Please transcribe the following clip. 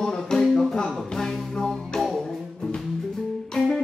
Think about the pain no more.